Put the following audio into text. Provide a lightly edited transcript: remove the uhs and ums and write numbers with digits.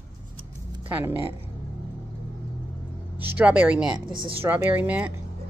Kind of mint. Strawberry mint. This is strawberry mint.